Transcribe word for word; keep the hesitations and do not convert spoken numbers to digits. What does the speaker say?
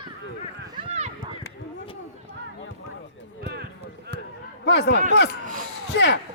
Пас давай, пас! Ще!